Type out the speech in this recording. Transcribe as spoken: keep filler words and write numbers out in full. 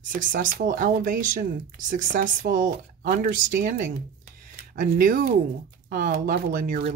Successful elevation, successful understanding, a new uh, level in your relationship.